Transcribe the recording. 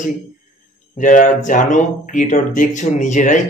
যারা জানো, ক্রিয়েটর দেখছো, নিজেরাই।